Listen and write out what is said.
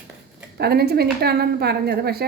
15 മിനിറ്റാണെന്ന് പറഞ്ഞത്, പക്ഷേ.